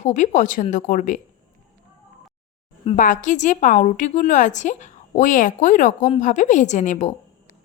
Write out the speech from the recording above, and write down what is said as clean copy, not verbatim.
খুবই পছন্দ করবে। বাকি যে পাউরুটিগুলো আছে ওই একই রকমভাবে ভেজে নেব।